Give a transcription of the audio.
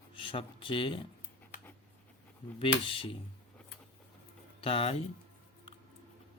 সবচেয়ে বেশি, তাই।